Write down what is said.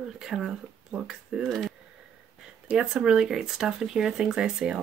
Kind of look through it. They got some really great stuff in here, things I say all